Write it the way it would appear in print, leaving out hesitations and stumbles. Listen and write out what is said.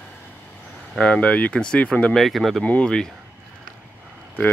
And you can see from the making of the movie, the